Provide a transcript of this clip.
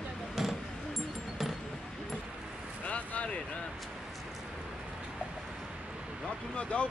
გაყარე რა. რა უნდა.